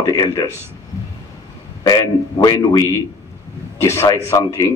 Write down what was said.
The elders. And when we decide something,